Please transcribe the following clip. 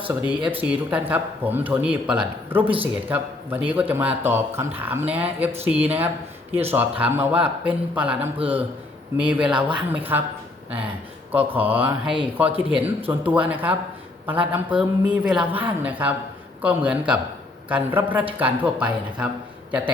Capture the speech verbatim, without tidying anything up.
สวัสดี FC ทุกท่านครับ ผมโทนี่ปลัดรูปพิเศษครับ วันนี้ก็จะมาตอบคำถามนะ FC นะครับ ที่สอบถามมาว่าเป็นปลัดอำเภอมีเวลาว่างไหมครับอ่าก็ขอให้ข้อคิดเห็นส่วนตัวนะครับปลัดอำเภอมีเวลาว่างนะครับ ก็เหมือนกับการรับราชการทั่วไปนะครับ จะแต